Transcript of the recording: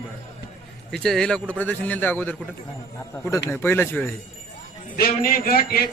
हिच्या हिला कुठं प्रदर्शन नेलं अगोदर? कुठं? कुठंच नाही, पहिलाच वेळ आहे. देवणी गट 1.